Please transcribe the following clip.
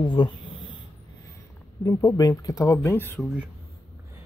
Limpou bem, porque tava bem sujo.